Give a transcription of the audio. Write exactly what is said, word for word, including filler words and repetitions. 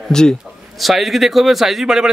जी। Size की देखो, size भी बड़े बड़े।